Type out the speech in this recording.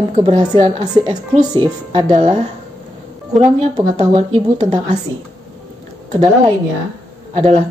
Keberhasilan ASI eksklusif adalah kurangnya pengetahuan ibu tentang ASI. Kendala lainnya adalah